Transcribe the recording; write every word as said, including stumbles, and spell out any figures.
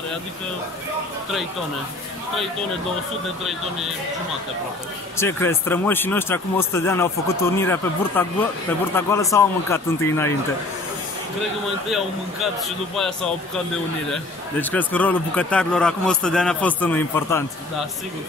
Adică trei tone. trei tone două sute, trei tone jumate aproape. Ce crezi, strămoșii noștri acum o sută de ani au făcut unirea pe burta, go- pe burta goală sau au mâncat întâi înainte? Cred că mai întâi au mâncat și după aia s-au apucat de unire. Deci crezi că rolul bucătarilor acum o sută de ani a fost unul important? Da, sigur.